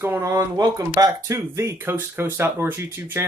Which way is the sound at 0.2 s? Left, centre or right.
Right.